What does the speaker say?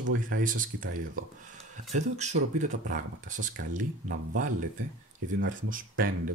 Βοηθάει, σας κοιτάει εδώ. Εδώ εξισορροπείτε τα πράγματα. Σας καλεί να βάλετε, γιατί είναι ο αριθμός 5.